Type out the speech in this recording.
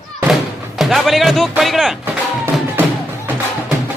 जा पलीकडे, थूक पलीकडं.